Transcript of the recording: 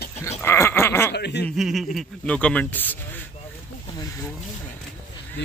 No comments.